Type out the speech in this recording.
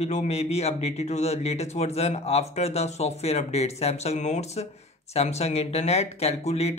Below may be updated to the latest version after the software update. Samsung Notes, Samsung Internet, Calculator.